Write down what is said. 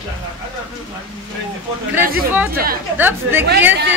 Crazy photo. That's the craziest.